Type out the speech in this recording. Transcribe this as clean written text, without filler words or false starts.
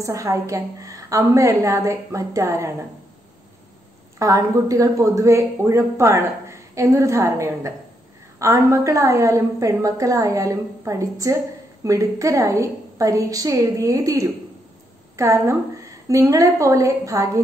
സഹായിക്കാൻ അമ്മയല്ലാതെ മറ്റാരാണ്? ആൺകുട്ടികൾ പൊതുവെ ഉഴപ്പാണ് എന്നൊരു ധാരണയുണ്ട്. ആൺമക്കളായാലും പെൺമക്കളായാലും പഠിച്ച് മിടുക്കരായി പരീക്ഷ എഴുതിയേ തീരൂ. കാരണം നിങ്ങളെപ്പോലെ ഭാഗ്യം.